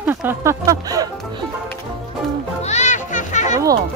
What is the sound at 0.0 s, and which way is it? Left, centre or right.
Speech, centre.